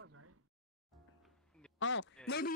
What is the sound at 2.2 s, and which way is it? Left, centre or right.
Speech, left.